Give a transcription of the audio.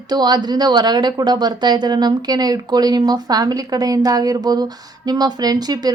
ಅದರಿಂದ ಹೊರಗಡೆ ಕೂಡ ಬರ್ತಾ ಇದ್ದಾರೆ. ನಂಬಿಕೆನ ಇಟ್ಕೊಳ್ಳಿ. ನಿಮ್ಮ ಫ್ಯಾಮಿಲಿ ಕಡೆಯಿಂದ ಆಗಿರ್ಬೋದು, ನಿಮ್ಮ ಫ್ರೆಂಡ್ಶಿಪ್.